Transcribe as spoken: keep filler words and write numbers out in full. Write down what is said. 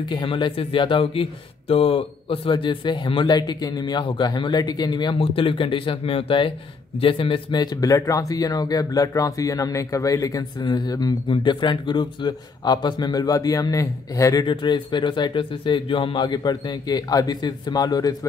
की हेमोलाइसिस ज़्यादा होगी तो उस वजह से हेमोलाइटिक एनीमिया होगा। हेमोलाइटिक एनीमिया मुख्तलिफ कंडीशंस में होता है, जैसे mismatch blood transfusion हो गया, ब्लड ट्रांसफ्यूजन हमने करवाई लेकिन डिफरेंट ग्रुप्स आपस में मिलवा दिए हमने। हेरिडिटरी स्फेरोसाइटोसिस से जो हम आगे पढ़ते हैं कि R B C small और इस।